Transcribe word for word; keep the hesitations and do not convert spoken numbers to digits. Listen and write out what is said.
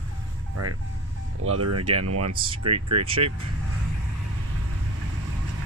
Right, leather again once, great, great shape.